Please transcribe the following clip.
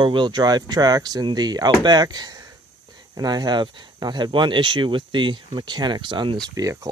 Four-wheel Drivetrax in the Outback, and I have not had one issue with the mechanics on this vehicle.